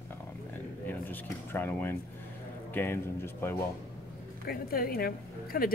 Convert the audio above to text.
And just keep trying to win games and just play well. Grant, with the kind of.